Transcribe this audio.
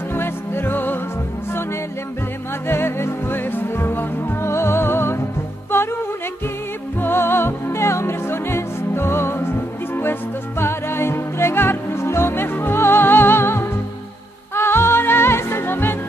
Nuestros son el emblema de nuestro amor. Por un equipo de hombres honestos, dispuestos para entregarnos lo mejor. Ahora es el momento.